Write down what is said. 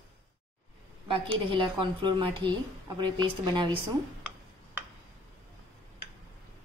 બાકી રહેલા કોર્નફ્લોરમાંથી આપણે પેસ્ટ બનાવીશું.